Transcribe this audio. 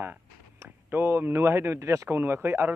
थ' नुवाखै, ड्रेसखौ नुवाखै आरो।